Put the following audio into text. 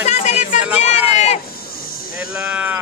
Alzate le bandiere! Nel